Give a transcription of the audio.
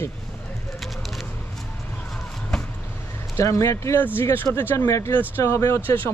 যারা ম্যাটেরিয়ালস জিজ্ঞেস করতে চান, ম্যাটেরিয়ালসটা হবে হচ্ছে।